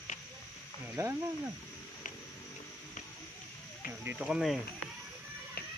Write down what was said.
Wala na. Dito kami.